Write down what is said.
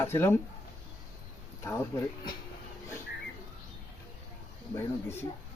ছিলাম, তারপরে বাইরে গেছি।